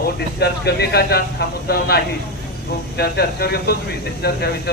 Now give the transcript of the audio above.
अहो, डिस्चार्ज कमी का जास्त हा मुद्दा नाही, तो त्या चर्चेवर येतोच मी, त्याच्या त्या विषयावर.